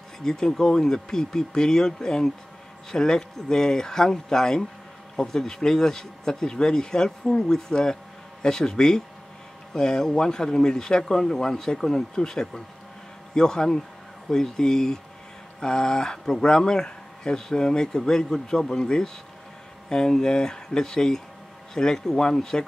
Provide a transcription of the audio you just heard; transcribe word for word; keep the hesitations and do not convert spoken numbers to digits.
You can go in the P P period and select the hang time of the display. That's, that is very helpful with the S S B, uh, one hundred millisecond, one second and two seconds. Johan, who is the uh, programmer, has uh, made a very good job on this, and uh, let's say select one second.